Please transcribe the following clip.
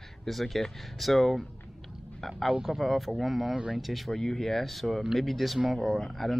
It's okay. So I will cover up for 1 month rentage for you here. So maybe this month or I don't.